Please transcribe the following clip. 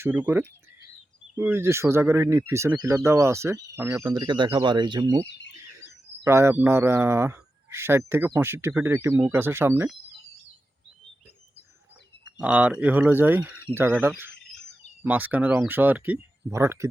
শুরু করে ওই যে সোজা করে পিছনে ফিলার দেওয়া আছে, আমি আপনাদেরকে দেখাবো। আর এই যে মুখ, প্রায় আপনার 60 থেকে 65 ফিটের একটি মুখ আছে সামনে। আর এ হলো যাই জায়গাটার মাঝখানের অংশ আর কি, ভরাট।